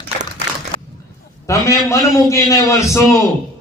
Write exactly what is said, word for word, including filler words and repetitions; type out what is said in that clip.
તમે મન મૂકીને વરસો.